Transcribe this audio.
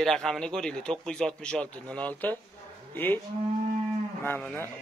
Raqamini ko'ringlar, 966 06 и mana buni.